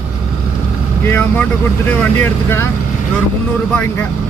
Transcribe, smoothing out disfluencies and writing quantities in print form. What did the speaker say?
இங்கே அமௌண்ட்டு கொடுத்துட்டு வண்டி எடுத்துட்டேன். இது ஒரு 300 ரூபாய் இங்கே.